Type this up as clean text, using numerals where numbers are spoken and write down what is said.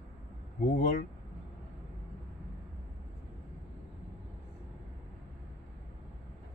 Google.